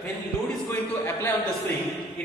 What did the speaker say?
When load is going to apply on the spring,